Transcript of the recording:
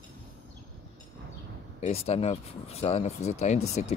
Está na Fuzeta ainda.